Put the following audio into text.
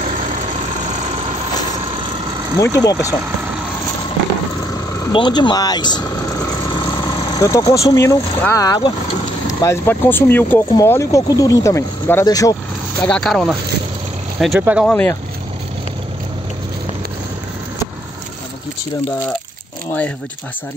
Muito bom, pessoal. Bom demais. Eu tô consumindo a água, mas pode consumir o coco mole e o coco durinho também. Agora deixa eu pegar a carona. A gente vai pegar uma lenha. Tava aqui tirando uma erva de passarinho.